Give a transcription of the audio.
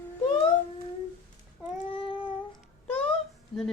No.